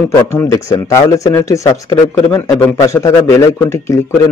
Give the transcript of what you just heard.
প্রথম দেখছেন তাহলে চ্যানেলটি সাবস্ক্রাইব করবেন এবং পাশে থাকা বেল আইকনটি ক্লিক করে।